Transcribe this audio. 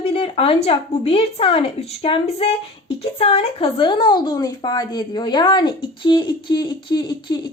Ancak bu bir tane üçgen bize iki tane kazağın olduğunu ifade ediyor. Yani 2, 2, 2, 2,